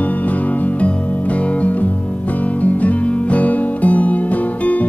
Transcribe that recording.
(no speech)